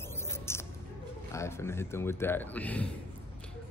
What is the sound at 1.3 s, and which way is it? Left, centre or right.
A man's voice, centre.